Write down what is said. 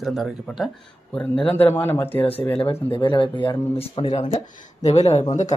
அறிவிக்கப்பட்ட ஒரு நிரந்தரமான மத்திய அரசு வேலைவாய்ப்பு. இந்த வேலைவாய்ப்பை யாருமே மிஸ் பண்ணிடாதுங்க. இந்த வேலைவாய்ப்பு வந்து.